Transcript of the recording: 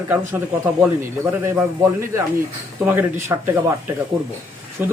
কারোর সাথে কথা বলেনি, লেবারেরা এভাবে বলেনি যে আমি তোমাকে রেডি 7 টাকা বা 8 টাকা করব। শুধু।